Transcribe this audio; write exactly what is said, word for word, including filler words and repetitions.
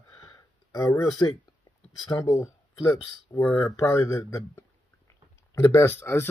Uh, real sick stumble flips were probably the, the, the best. This